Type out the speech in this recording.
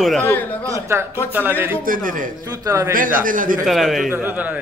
Tutta la verità. Tutta la verità. Tutta la verità.